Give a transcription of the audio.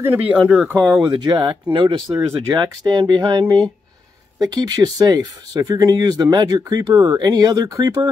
You're going to be under a car with a jack. Notice there is a jack stand behind me that keeps you safe. So if you're going to use the Magic Creeper or any other creeper,